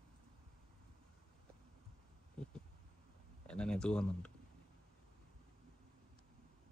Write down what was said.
ಎನ್ನನೆ ತೂವೊಂದುಂಡು.